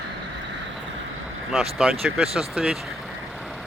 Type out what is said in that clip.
Наш танчик ось стоїть.